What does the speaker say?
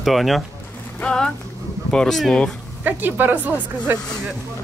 Таня, пару слов. Какие пару слов сказать тебе?